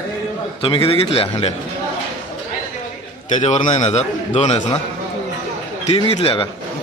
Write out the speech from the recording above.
तुम्ही किती घेतल्या हंड्या? त्याच्यावर नाही ना जात, दोनच ना? तीन घेतल्या का?